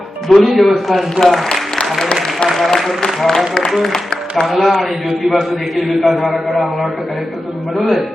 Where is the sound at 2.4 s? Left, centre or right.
Centre.